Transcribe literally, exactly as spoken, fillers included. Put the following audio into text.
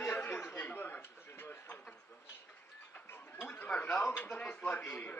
Будь, пожалуйста, послабее.